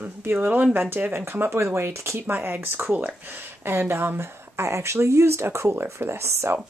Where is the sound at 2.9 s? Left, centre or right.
Right.